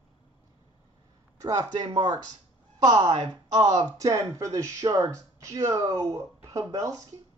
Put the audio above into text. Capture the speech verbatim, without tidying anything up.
Draft day marks five of ten for the Sharks, Joe Pavelski.